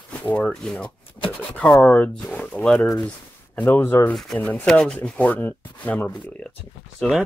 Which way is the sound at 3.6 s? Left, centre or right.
Left.